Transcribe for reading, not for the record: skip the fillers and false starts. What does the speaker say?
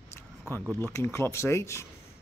Quite good looking cloth seats.